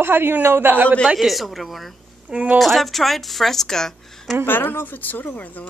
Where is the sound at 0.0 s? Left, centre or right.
Right.